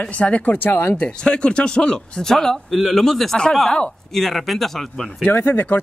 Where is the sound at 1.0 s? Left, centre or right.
Left; by 5.1 s centre.